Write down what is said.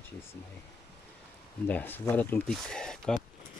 Ce să mai... Da, să vă arăt un pic cap.